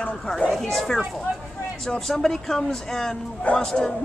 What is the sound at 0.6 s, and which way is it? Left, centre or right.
Speech, centre.